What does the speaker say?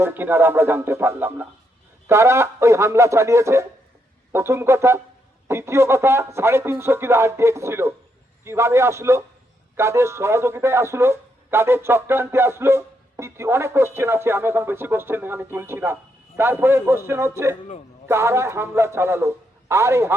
কিনারা আমরা জানতে পারলাম না কারা ওই হামলা চালিয়েছে। প্রথম কথা। দ্বিতীয় কথা, 350 কিলো RDX ছিল, কিভাবে আসলো, কাদের সহযোগিতায় আসলো, কাদের চক্রান্তে আসলো? তৃতীয় অনেক কোশ্চেন আছে, আমি এখন বেশি কোশ্চেন আমি তুলছি না। তারপরে কোশ্চেন হচ্ছে কারা হামলা চালালো আর এই।